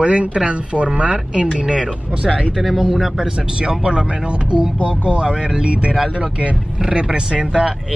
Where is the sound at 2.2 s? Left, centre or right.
Left.